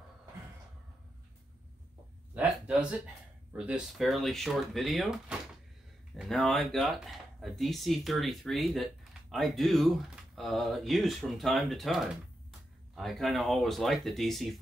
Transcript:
That does it for this fairly short video. And now I've got a DC33 that I do use from time to time. I kind of always like the DC